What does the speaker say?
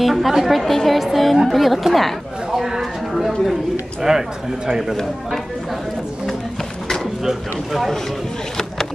Happy birthday, Harrison. What are you looking at? All right, let me tell you, brother.